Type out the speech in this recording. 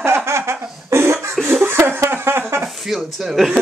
I feel it too.